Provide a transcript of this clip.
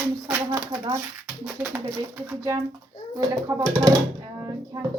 Bunu sabaha kadar bu şekilde bekleteceğim. Böyle kabaklar kendi